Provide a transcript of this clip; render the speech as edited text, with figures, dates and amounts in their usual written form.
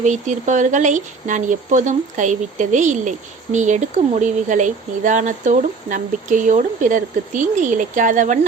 வைத்திருப்பவர்களை நான் எப்போதும் கைவிட்டதே இல்லை. நீ எடுக்கும் முடிவுகளை நிதானத்தோடும் நம்பிக்கையோடும் பிறருக்கு தீங்கு இழைக்காத வண்ணம்.